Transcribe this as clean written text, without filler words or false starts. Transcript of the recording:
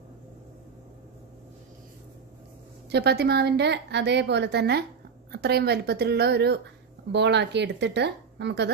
ചപ്പാത്തി മാവിന്റെ അതേപോലെ തന്നെ അത്രയും വലിപ്പത്തിലുള്ള ഒരു ബോളാക്കി എടുത്തിട്ട് നമുക്കത്